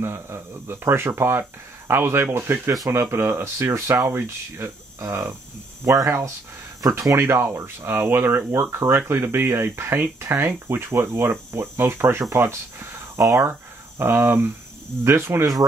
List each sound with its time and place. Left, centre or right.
0.0 s speech: right
13.2 s speech: right
13.5 s speech: right